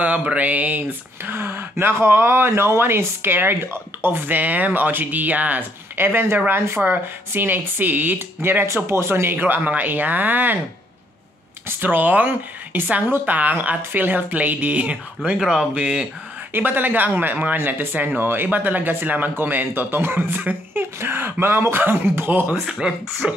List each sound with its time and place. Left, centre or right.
0.0 s speech: right
1.3 s speech: right
11.6 s speech: right
15.4 s speech: centre
16.5 s speech: right
22.7 s speech: centre